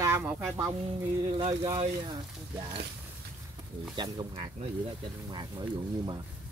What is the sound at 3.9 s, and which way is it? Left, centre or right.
Speech, centre.